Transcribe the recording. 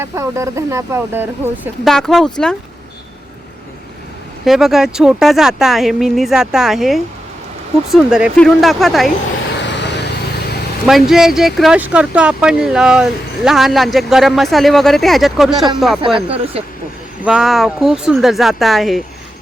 Powder, धना powder होऊ शकतो. दाखवा, उचला. हे बघा, छोटा जाता आहे, मिनी जाता आहे, खूप सुंदर आहे. फिरून दाखवा ताई. म्हणजे जे क्रश करतो आपण लहान लहान जे गरम मसाले वगैरे, ते ह्याच्यात करू शकतो गरम मसाला आपण. करू शकतो. वाव, खूप सुंदर जाता आहे.